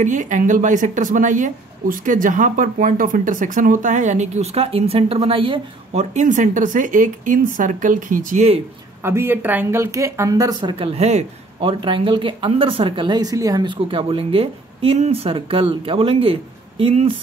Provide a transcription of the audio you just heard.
करिए, angle bisectors बनाइए, उसके जहां पर point of intersection होता है यानी कि उसका इन सेंटर बनाइए और इन सेंटर से एक इन सर्कल खींचिए। अभी ये ट्रायंगल के अंदर सर्कल है और ट्रायंगल के अंदर सर्कल है, इसीलिए हम इसको क्या बोलेंगे, इन सर्कल। क्या बोलेंगे, इन।